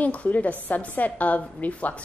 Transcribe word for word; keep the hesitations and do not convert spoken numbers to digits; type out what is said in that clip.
Included a subset of reflux.